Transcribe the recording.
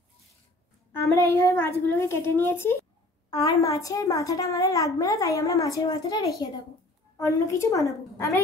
আমরা এইভাবে মাছগুলোকে কেটে নিয়েছি। আর মাছের মাথাটা আমাদের লাগবে না, তাই আমরা মাছের মাথাটা রেখে দেবো, অন্য কিছু বানাবো। আমরা।